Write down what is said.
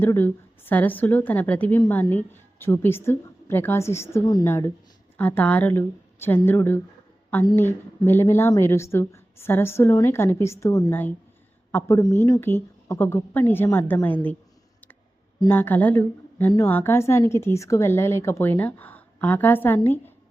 చంద్రుడు సరస్సులో తన ప్రతిబింబాన్ని చూపిస్తూ ప్రకాశిస్తూ ఉన్నాడు. ఆ తారలు, చంద్రుడు అన్నీ మిలమిలా మెరుస్తూ సరస్సులోనే కనిపిస్తూ ఉన్నాయి. అప్పుడు మీనుకి ఒక గొప్ప నిజం అర్థమైంది. నా కలలు నన్ను ఆకాశానికి తీసుకువెళ్ళలేకపోయినా ఆకాశాన్ని.